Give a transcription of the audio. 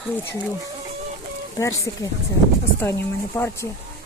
Кручую персики, це остання в мене партія.